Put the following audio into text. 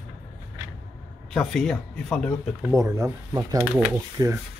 Café ifall det är öppet på morgonen. Man kan gå och